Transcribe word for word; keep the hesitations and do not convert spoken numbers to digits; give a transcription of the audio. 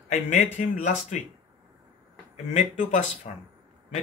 I met him last week. মেটটো past form.